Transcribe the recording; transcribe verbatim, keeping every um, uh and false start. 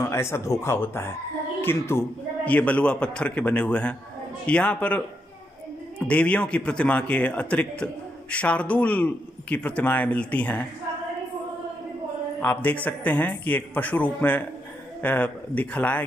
ऐसा धोखा होता है, किंतु ये बलुआ पत्थर के बने हुए हैं। यहाँ पर देवियों की प्रतिमा के अतिरिक्त शार्दूल की प्रतिमाएं मिलती हैं। आप देख सकते हैं कि एक पशु रूप में दिखलाया।